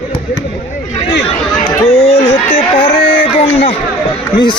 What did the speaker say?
গোল হতে পারে এবং না, মিস।